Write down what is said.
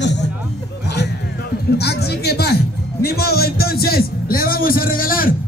Así que va, ni modo, entonces le vamos a regalar.